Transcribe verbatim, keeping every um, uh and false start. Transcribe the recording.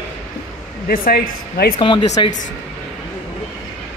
This sides guys, come on this sides.